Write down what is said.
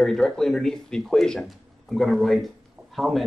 Directly underneath the equation, I'm going to write how many.